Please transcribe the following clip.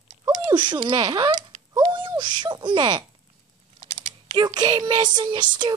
Who you shooting at, huh? Who you shooting at? You keep missing, you stupid.